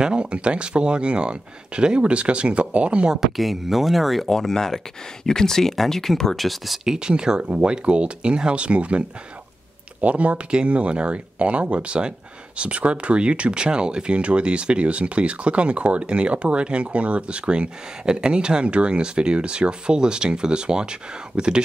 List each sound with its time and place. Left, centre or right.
0.0 s speech: right
3.2 s speech: centre
6.8 s speech: centre
10.0 s speech: right